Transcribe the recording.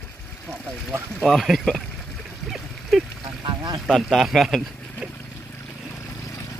Tantangan. Tantangan.